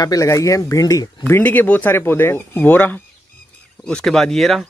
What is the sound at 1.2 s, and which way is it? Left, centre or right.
Speech, left.